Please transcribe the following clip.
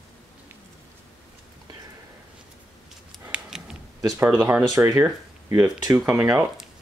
This part of the harness right here, you have two coming out.